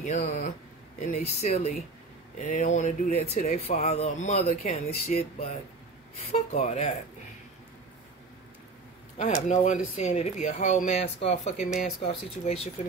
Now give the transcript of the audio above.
Young and they silly and they don't want to do that to their father or mother kind of shit, but fuck all that. I have no understanding. It'd be a whole mask off, fucking mask off situation for